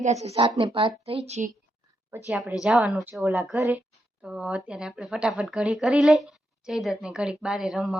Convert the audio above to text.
છે 7:05 થઈ છે. પછી આપણે જવાનું છે ઓલા ઘરે. તો અત્યારે આપણે ફટાફટ ઘડી કરી લઈ. જયદત્તને ઘડીક બારે રમવા.